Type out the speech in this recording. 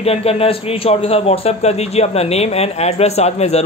Done करना है, screenshot के साथ व्हाट्सएप कर दीजिए, अपना name and address साथ में ज़रूर।